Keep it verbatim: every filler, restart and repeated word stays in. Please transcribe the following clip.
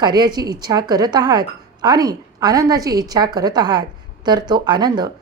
कार्याची इच्छा करत आहात आणि आनंदाची इच्छा करत आहात, तर तो आनंद.